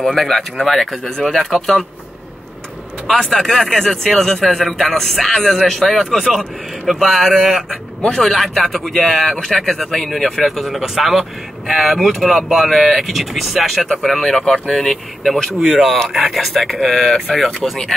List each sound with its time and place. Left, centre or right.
0.0 s a man's voice: centre
0.6 s speech: centre
3.1 s a man's voice: centre
9.3 s speech: centre
12.0 s a man's voice: centre
15.6 s a man's voice: centre